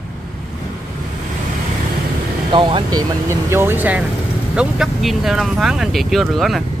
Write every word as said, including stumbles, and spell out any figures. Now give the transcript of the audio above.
Còn anh chị mình nhìn vô cái xe này, đúng chất zin theo năm tháng, anh chị chưa rửa nè.